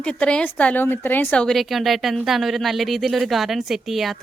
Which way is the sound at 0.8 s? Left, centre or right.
Left.